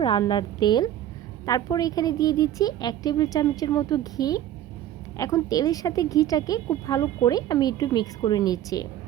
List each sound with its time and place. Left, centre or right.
0.0 s speech: centre